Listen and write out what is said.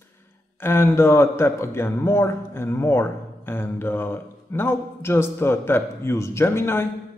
And tap again more and more, and now just tap use Gemini.